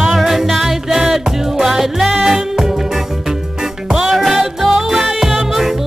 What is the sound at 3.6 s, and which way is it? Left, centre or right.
Music, right.